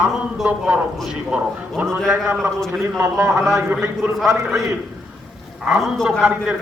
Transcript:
আনন্দ করো, খুশি করো। অন্য জায়গায় আল্লাহ বলছেন ইন্নাল্লাহা লা ইউহিব্বুল ফারিহিন, আনন্দকারীদের।